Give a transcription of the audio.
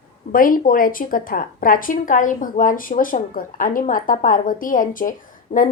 बैलपोळ्याची कथा. प्राचीन काळी भगवान शिवशंकर आणि माता पार्वती यांचे.